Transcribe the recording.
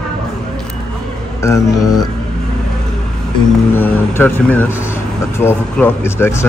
And in 30 minutes at 12 o'clock is the exam.